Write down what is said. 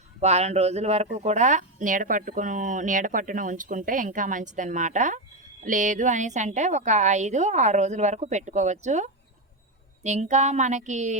వారం రోజుల వరకు కూడా నీడ పట్టున ఉంచుకుంటే ఇంకా మంచిదన్నమాట. లేదు అనేసి అంటే ఒక 5-6 రోజుల వరకు పెట్టుకోవచ్చు. ఇంకా మనకి.